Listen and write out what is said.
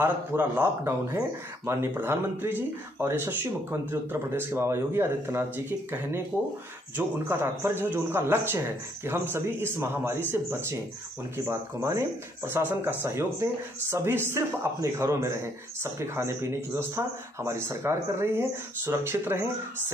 भारत पूरा लॉकडाउन है। माननीय प्रधानमंत्री जी और यशस्वी मुख्यमंत्री उत्तर प्रदेश के बाबा योगी आदित्यनाथ जी के कहने को, जो उनका तात्पर्य है, जो उनका लक्ष्य है कि हम सभी इस महामारी से बचें, उनकी बात को मानें, प्रशासन का सहयोग दें, सभी सिर्फ अपने घरों में रहें। सबके खाने पीने की व्यवस्था हमारी सरकार कर रही है, सुरक्षित रहें।